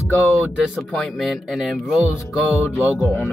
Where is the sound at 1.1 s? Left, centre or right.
Centre.